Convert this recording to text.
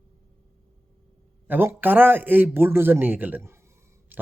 এবং কারা এই বুলডোজার নিয়ে গেলেন?